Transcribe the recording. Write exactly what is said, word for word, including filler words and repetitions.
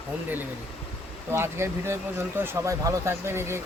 Home delivery. তো আজকের video পর্যন্ত, সবাই ভালো থাকবেন। এই যে।